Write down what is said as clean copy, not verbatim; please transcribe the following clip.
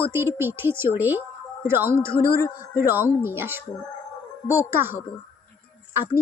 পতির পিঠে চড়ে রংধনুর রং নিয়ে আসবো, বোকা হব। আপনি।